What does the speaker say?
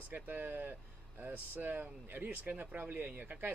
Это с Рижское направление. Какая